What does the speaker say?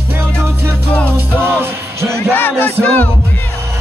Et en toutes circonstances, je garde le sourire.